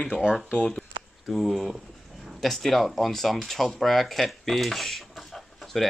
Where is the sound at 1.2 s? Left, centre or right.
Centre.